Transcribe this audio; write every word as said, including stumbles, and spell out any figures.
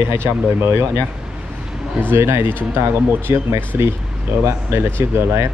hai trăm đời mới các bạn nhé. Thì dưới này thì chúng ta có một chiếc Mercedes đó các bạn, đây là chiếc giê lờ ét.